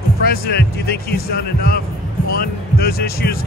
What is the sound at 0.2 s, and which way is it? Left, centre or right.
Speech, left.